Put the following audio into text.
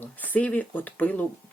сиві од пилу.